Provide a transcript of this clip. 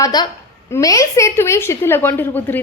ಮೇಲ್ಸೇತುವೆ ಶಿಥಿಲಗೊಂಡಿರುವುದರಿಂದ.